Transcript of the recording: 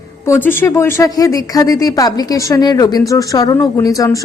25শে বৈশাখে দীক্ষাদিদি পাবলিকেশনের রবীন্দ্র স্মরণ ও গুণীজন।